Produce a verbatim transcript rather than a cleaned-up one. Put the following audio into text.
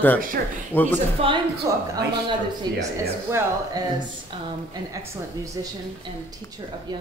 For sure. He's a fine cook, among other things, as Yeah, yes. well as um, an excellent musician and teacher of young.